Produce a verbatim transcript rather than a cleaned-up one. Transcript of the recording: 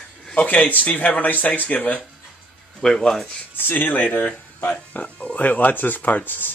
Okay, Steve, have a nice Thanksgiving. Wait, watch. See you later. Bye. Uh, wait, watch this part.